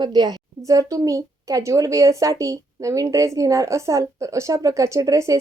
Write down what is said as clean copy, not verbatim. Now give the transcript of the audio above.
मध्ये आहे. जर तुम्ही कॅज्युअल वेअरसाठी नवीन ड्रेस घेणार असाल तर अशा प्रकारचे ड्रेसेस.